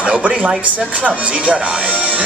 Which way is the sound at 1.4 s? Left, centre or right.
Right.